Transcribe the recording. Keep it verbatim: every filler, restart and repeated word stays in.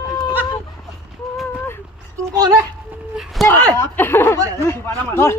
तू कौन है? तेरा बाप।